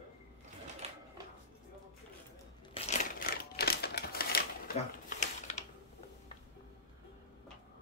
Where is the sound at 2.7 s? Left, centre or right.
Left.